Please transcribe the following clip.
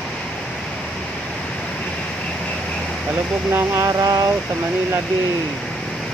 Palubog ng araw sa Manila Bay.